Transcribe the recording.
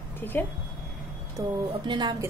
ठीक है, तो अपने नाम के।